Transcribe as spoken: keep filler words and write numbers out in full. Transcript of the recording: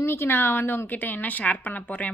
இன்றைக்கி நான் வந்து உங்ககிட்ட என்ன ஷேர் பண்ண போகிறேன்.